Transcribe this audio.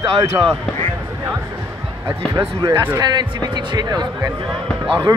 Alter. Halt die Fresse, du Ente. Das kann ein ziemlich den Schädel ausbrennen. Ach,